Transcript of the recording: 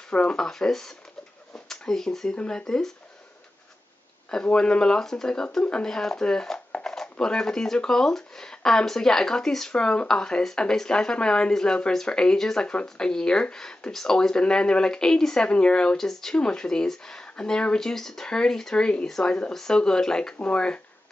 From Office. You can see them like this. I've worn them a lot since I got them, and they have the whatever these are called. So yeah, I got these from Office, and basically I've had my eye on these loafers for ages, like for a year. They've just always been there, and they were like €87, which is too much for these, and they were reduced to 33, so I thought that was so good, like more